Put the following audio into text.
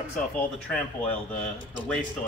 Sucks off all the tramp oil, the waste oil.